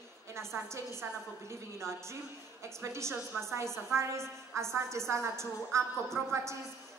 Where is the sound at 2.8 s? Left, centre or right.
Right.